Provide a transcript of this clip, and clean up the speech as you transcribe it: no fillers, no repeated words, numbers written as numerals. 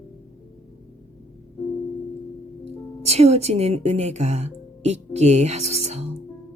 채워지는 은혜가 있게 하소서.